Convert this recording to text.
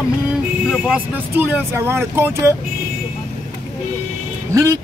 University students around the country. Many.